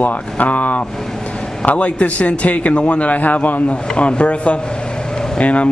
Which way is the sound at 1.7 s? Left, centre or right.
Left.